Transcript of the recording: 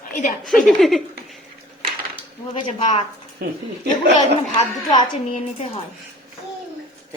এই দেখ, এই দেখ। ভেবেছে ভাত, এগুলো এখানে ভাত দুটো আছে, নিয়ে নিতে হয়।